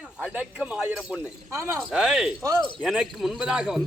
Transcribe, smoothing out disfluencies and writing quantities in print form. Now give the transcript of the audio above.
அடக்கம் 1000 பொண்ணு. ஆமா. ஏய், எனக்கு முன்பதாக.